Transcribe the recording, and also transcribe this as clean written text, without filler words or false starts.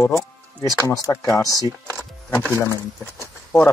Riescono a staccarsi tranquillamente. Ora.